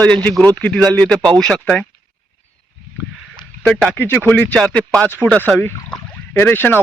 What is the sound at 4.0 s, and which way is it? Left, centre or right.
Speech, left.